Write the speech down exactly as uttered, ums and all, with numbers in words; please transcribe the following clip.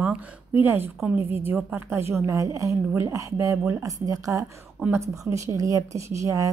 وإلا عجبكم الفيديو بارطاجيوه مع الأهل والاحباب والأصدقاء، وما تبخلوش عليا بتشجيعات.